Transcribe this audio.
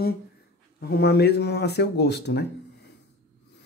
arrumar mesmo a seu gosto, né?